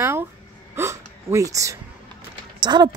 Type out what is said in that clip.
Now? Wait. Is that a